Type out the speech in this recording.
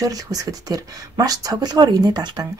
Хүсэхэд тэр маш цоглогоор инээд алдан.